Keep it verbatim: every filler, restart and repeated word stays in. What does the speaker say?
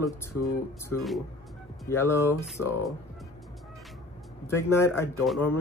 Look too too yellow, so Big Night I don't normally.